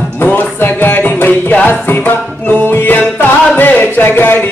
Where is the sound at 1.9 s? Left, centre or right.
Left.